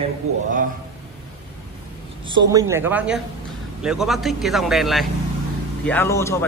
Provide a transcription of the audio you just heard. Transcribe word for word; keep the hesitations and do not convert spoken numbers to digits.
Đèn của Sô Minh này các bác nhé. Nếu các bác thích cái dòng đèn này thì alo cho.